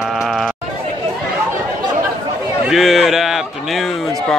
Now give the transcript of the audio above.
Good afternoon, Spark.